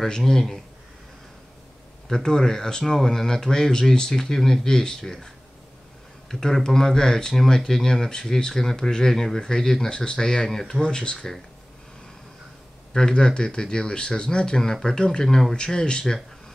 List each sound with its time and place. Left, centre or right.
0.0 s speech: centre
2.0 s speech: centre
6.4 s speech: centre
12.9 s speech: centre